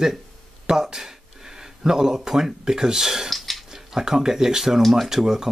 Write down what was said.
It, but not a lot of point because I can't get the external mic to work on.